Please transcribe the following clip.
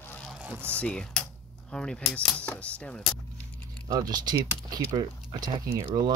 Let's see. Harmony Pegasus has stamina. I'll just keep attacking it.